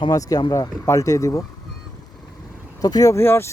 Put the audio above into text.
সমাজকে আমরা পাল্টে দিব। তো প্রিয় ভিউয়ার্স,